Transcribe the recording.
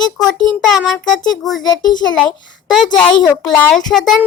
কঠিন তো আমার কাছে গুজরাটি সেলাই। তো যাই হোক, লাল সাদার।